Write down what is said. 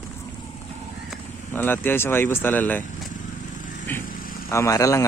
നല്ല അത്യാവശ്യം വൈബ് സ്ഥലമല്ലേ. ആ മരമെല്ലാം.